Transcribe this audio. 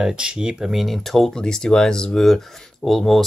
cheap. I mean, in total, these devices were almost